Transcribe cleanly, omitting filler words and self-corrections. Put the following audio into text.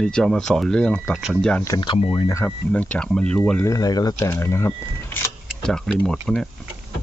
นี่จะมาสอนเรื่องตัดสัญญาณกันขโมยนะครับ เนื่องจากมันรวนหรืออะไรก็แล้วแต่นะครับ จากรีโมทพวกนี้